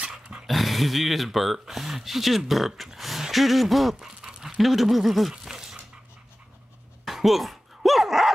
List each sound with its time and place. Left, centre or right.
0.0 s dog: centre
0.5 s speech: centre
4.2 s dog: centre
4.6 s speech: centre
5.3 s dog: centre
7.1 s dog: centre